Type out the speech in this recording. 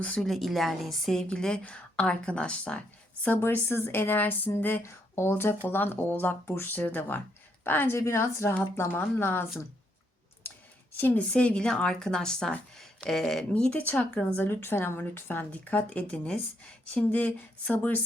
Duygusuyla ilerleyin sevgili arkadaşlar. Sabırsız enerjisinde olacak olan oğlak burçları da var. Bence biraz rahatlaman lazım. Şimdi sevgili arkadaşlar, mide çakranıza lütfen ama lütfen dikkat ediniz. Şimdi sabırsız